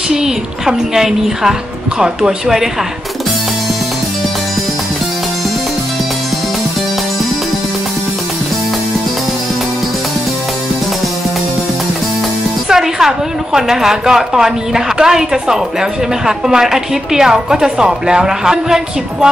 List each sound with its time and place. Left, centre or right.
0.1 s a woman's voice: centre
12.6 s a woman's voice: centre